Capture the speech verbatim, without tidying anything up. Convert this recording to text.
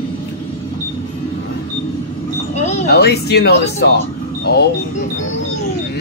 Oh. At least you know the song. Oh.